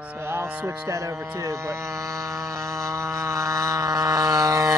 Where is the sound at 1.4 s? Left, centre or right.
Right.